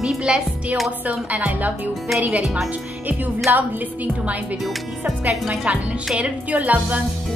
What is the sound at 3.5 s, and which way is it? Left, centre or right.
A woman's voice, right.